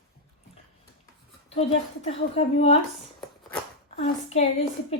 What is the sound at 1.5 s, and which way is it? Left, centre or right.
A woman's voice, centre.